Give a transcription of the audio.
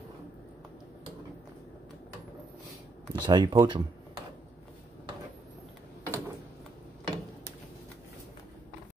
This is how you poach them.